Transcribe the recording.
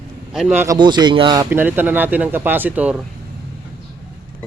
Ayun mga kabusing, pinalitan na natin ang capacitor.